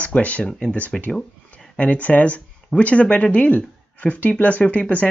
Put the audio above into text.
Question in this video, and it says, which is a better deal, 50 plus 50%